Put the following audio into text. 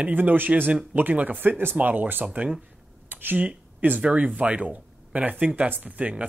And even though she isn't looking like a fitness model or something, she is very vital. And I think that's the thing.